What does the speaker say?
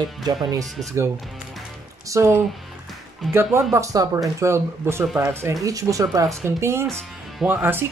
Japanese, let's go. So, we got one box topper and 12 booster packs, and each booster packs contains a